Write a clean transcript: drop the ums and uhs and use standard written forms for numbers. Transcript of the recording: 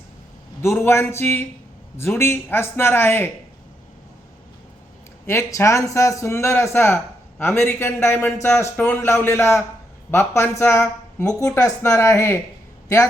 दुर्वांची जुडी असणार आहे. एक छानसा सुंदर असा अमेरिकन डायमंडचा स्टोन लावलेला बाप्पांचा मुकुट असणार आहे. त्या.